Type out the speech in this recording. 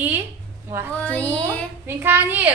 O Arthur. Oi. Vem cá, Nico.